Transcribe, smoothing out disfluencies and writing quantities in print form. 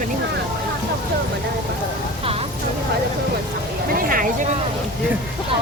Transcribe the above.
วันนี้600 เพิ่มมาได้ปะ ค่ะ พี่ฟ้าจะเพิ่มวันเสาร์ ไม่ได้หายใช่ไหม